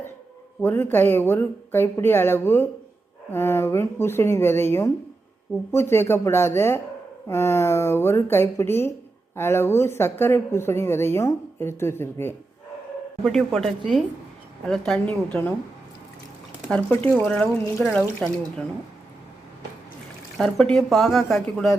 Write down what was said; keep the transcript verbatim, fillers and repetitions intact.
ஒரு கை ஒரு கைப்பிடி அளவு வெண்பூசணி விதையும் உப்பு சேர்க்கப்படாத ஒரு கைப்பிடி அளவு சர்க்கரை பூசணி விதையும் எடுத்து வச்சுருக்கேன். கருப்பட்டியை போட்டாச்சு. அதில் தண்ணி ஊற்றணும். கருப்பட்டியை ஓரளவு முங்குற அளவு தண்ணி ஊற்றணும். கருப்பட்டியை பாகாக காய்க்கக்கூடாது.